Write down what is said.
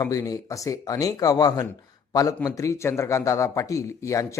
थांबविणे असे अनेक आवाहन पालकमंत्री चंद्रकांतदादा पाटील यांच्या.